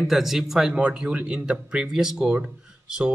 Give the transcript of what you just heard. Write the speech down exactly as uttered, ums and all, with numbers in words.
The zip file module in the previous code. So.